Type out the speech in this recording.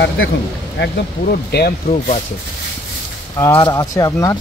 আর দেখুন একদম পুরো ড্যাম প্রুফ আছে। আর আছে আপনার।